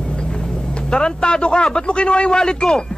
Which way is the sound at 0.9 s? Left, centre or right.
Left.